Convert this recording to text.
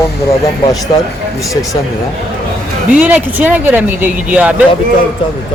10 liradan başlar 180 lira. Büyüğüne küçüğüne göre mi gidiyor abi? Tabii.